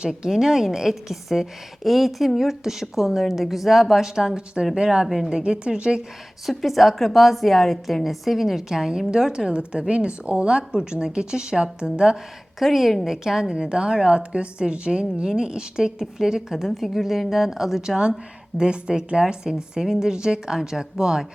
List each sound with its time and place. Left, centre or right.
0.0 s a woman's voice: right
0.3 s a woman's voice: centre
5.0 s a woman's voice: centre
5.3 s a woman's voice: right
6.4 s a woman's voice: centre
9.0 s a woman's voice: right
12.5 s a woman's voice: centre
13.1 s a woman's voice: centre
17.7 s a woman's voice: centre